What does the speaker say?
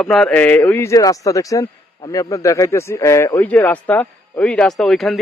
আপনার ওই যে রাস্তা দেখছেন, আমি আপনার দেখাইতেছি, ওই যে রাস্তা, ওই রাস্তা ওইখান।